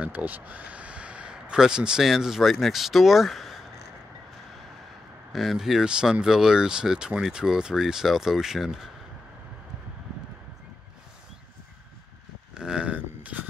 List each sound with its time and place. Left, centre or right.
0.0 s speech: right; by 3.5 s centre
5.3 s speech: centre
12.5 s a sound: centre